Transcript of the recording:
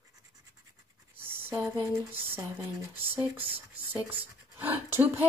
7, 7, 6, 6. 2